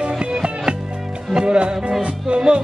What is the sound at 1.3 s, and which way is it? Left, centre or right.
Music, right.